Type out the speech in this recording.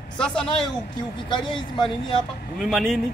Sasa naye ukikalia hizi manini hapa. Umima nini?